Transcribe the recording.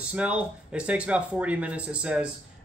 Smell, it takes about 40 minutes, it says.